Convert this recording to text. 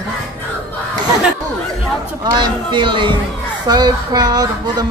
I'm feeling so proud of all the